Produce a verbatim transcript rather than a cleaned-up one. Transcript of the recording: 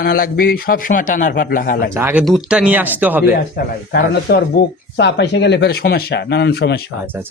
টানা লাগবে, সব সময় টানার পাট লাগা লাগবে। আচ্ছা, আগে দুধটা নিয়ে আসতে হবে। নিয়ে আসতে লাগে, কারণ তোর বুক চাপ এসে গেলে ফের সমস্যা, নানান সমস্যা হয়। আচ্ছা আচ্ছা।